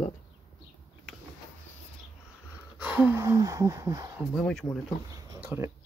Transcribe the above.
Dat. Mai am aici o monetă care